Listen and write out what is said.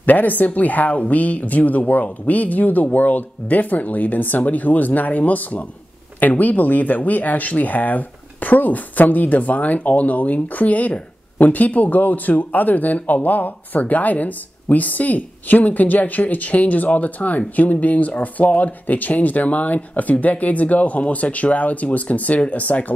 That is simply how we view the world. We view the world differently than somebody who is not a Muslim. And we believe that we actually have proof from the divine all-knowing creator. When people go to other than Allah for guidance, we see human conjecture, it changes all the time. Human beings are flawed. They change their mind. A few decades ago, homosexuality was considered a psychological